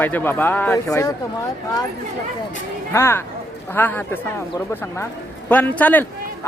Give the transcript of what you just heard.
ठेवायचं बाबा, ठेवायचं. कमाय फार दिवस लागतात. हा, तसं बरोबर सांग ना, पण चालेल.